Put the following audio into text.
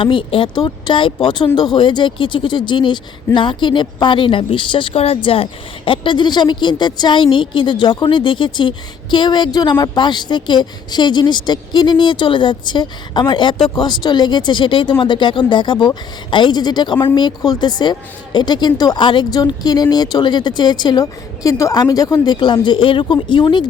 আমি এতটাই পছন্দ হয়ে যায় কিছু কিছু জিনিস না কিনে পারি না, বিশ্বাস করা যায়। একটা জিনিস আমি কিনতে চাইনি, কিন্তু যখনই দেখেছি কেউ একজন আমার পাশ থেকে সেই জিনিসটা কিনে নিয়ে চলে যাচ্ছে, আমার এত কষ্ট লেগেছে, সেটাই তোমাদেরকে এখন দেখাবো। এই যে যেটা আমার মেয়ে খুলতেছে, এটা কিন্তু আরেকজন কিনে নিয়ে চলে যেতে চেয়েছিল, কিন্তু আমি যখন দেখলাম যে এরকম ইউনিক।